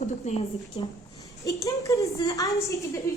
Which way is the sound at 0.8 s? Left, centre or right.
Centre.